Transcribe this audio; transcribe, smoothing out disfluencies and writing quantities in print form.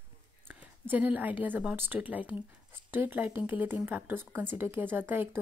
General ideas about street lighting. Street lighting के लिए तीन फैक्टर्स को कंसीडर किया जाता है। एक तो